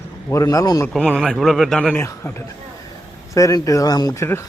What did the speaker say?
ஒரு நாள் ஒன்று கும்பலண்ணா இவ்வளோ பேர் தண்டனையா அப்படின்னு. சரின்ட்டு இதெல்லாம் முடிச்சுட்டு.